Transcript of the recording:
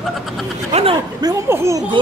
Ano? May humuhugot?